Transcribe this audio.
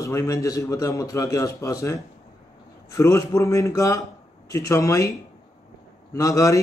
वही मैंने जैसे कि बताया मथुरा के आसपास है। फिरोजपुर में इनका चिचामाई, नागारी।